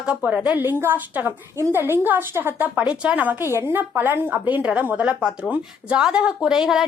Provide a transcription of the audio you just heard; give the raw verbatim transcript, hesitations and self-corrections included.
போகிறது லிங்காஷ்டகம். இந்த லிங்காஷ்டகத்தை படித்தா நமக்கு என்ன பலன் அப்படின்றத முதல்ல பார்த்துருவோம். ஜாதக குறைகளை.